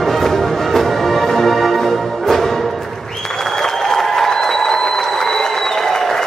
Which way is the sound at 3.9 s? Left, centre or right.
Centre.